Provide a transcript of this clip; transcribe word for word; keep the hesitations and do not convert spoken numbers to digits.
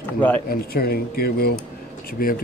And, Right. And the turning gear wheel to be able to.